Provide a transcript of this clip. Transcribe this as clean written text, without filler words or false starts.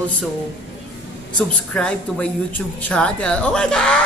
Also, subscribe to my YouTube channel. Oh my God!